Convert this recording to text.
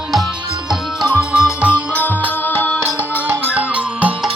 ভিখারি।